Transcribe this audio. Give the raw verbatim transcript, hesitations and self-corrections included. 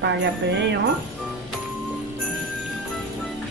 Espalha bem, ó.